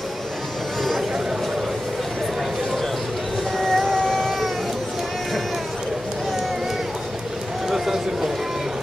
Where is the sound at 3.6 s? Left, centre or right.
Centre.